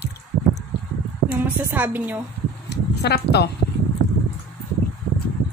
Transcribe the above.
Anong masasabi nyo? Sarap to.